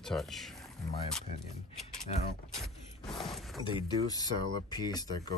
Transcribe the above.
Touch, in my opinion. Now, they do sell a piece that goes